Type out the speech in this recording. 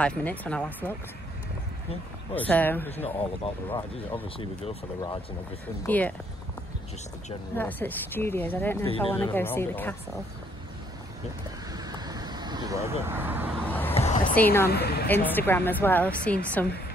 5 minutes when I last looked. Yeah. Well, it's not all about the rides, is it? Obviously we go for the rides and everything, but just the general. That's at Studios. I don't know if I want to go see the castle. Yeah. Do whatever. I've seen on Instagram as well, I've seen some